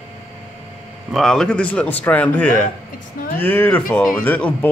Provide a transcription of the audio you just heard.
Wow, look at this little strand here. It's nice. Beautiful, with little